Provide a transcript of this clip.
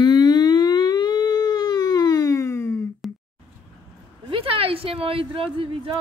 Witajcie, moi drodzy widzowie.